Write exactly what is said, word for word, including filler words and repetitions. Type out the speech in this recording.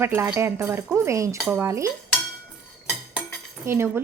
లాటేంత వరకు వేయించుకోవాలి. ఈ నువ్వులు.